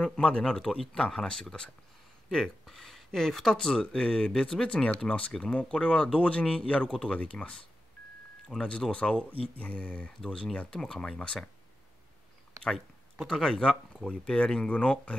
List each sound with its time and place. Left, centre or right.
0.0 s speech: centre
13.3 s speech: centre